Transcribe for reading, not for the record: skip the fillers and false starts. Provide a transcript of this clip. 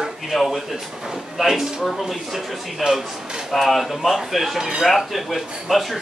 You know, with its nice herbally citrusy notes, the monkfish, and we wrapped it with mustard.